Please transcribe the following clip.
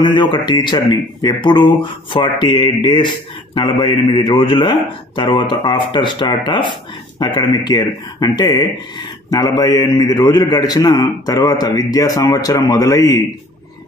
ఒక టీచర్ని. ఎప్పుడు? 48 డేస్, 48 రోజుల తర్వాత, after start of academic year. అంటే 48 రోజులు గడిచిన తర్వాత విద్యా సంవత్సరం మొదలయ్యి.